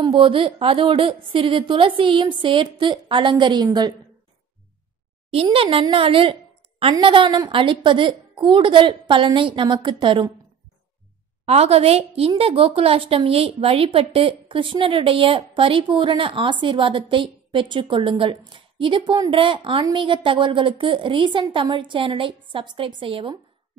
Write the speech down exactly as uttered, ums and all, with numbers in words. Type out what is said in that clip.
போது அதோடு சிறிது துளசியையும் சேர்த்து அலங்கரியுங்கள். இந்த நன்னாளில் அன்னதானம் அளிப்பது கூடுதல் பலனை நமக்கு தரும். ஆகவே இந்த கோகுலாஷ்டமியை வழிபட்டு கிருஷ்ணருடைய பரிபூரண ஆசீர்வாதத்தை பெற்றுக்கொள்ளுங்கள். இது போன்ற ஆன்மீக தகவல்களுக்கு ரீசன் தமிழ் சேனலை சப்ஸ்கிரைப் செய்யவும்.